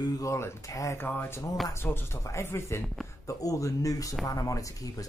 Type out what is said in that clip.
Google and care guides and all that sort of stuff. Everything that all the new Savannah monitor keepers